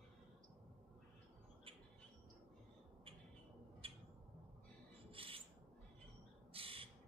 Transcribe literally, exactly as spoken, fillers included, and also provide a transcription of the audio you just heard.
(no speech)